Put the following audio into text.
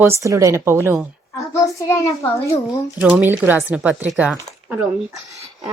అపోస్తలుడైన పౌలు అపోస్తలుడైన పౌలు రోమీయులకు రాసిన పత్రిక. రోమి.